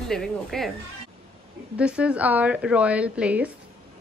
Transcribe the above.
Living, okay. This is our royal place.